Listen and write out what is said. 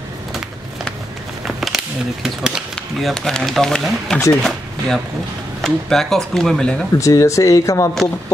ये देखिए इस वक्त ये आपका हैंड टॉवल है जी। ये आपको 2 पैक ऑफ 2 में मिलेगा जी। जैसे एक हम आपको